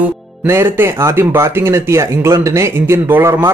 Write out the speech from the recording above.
നേരത്തെ ആദ്യം ബാറ്റിംഗിനെത്തിയ ഇംഗ്ലണ്ടിനെ ഇന്ത്യൻ ബോളർമാർ